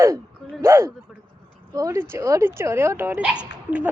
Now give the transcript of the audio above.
ஓடிச்சு ஓடிச்சு, ஒரே ஓட்டம் ஓடிச்சு.